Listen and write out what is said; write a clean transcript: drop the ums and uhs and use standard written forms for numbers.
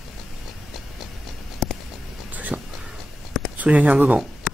撤销，出现像这种。